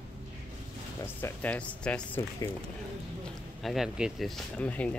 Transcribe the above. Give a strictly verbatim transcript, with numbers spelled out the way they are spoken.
That's, that, that's, that's too cute. I gotta get this. I'm gonna hang that.